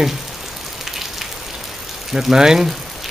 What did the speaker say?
Met mijn.